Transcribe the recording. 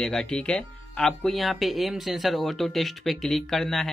ठीक है। आपको यहाँ पे M sensor auto test पे क्लिक करना है।